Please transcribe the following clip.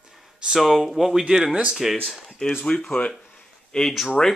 So what we did in this case is we put a drape.